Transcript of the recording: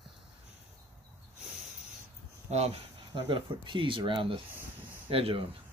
I'm going to put peas around the edge of them.